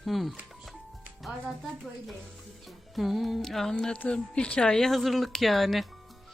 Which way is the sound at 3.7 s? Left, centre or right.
Centre.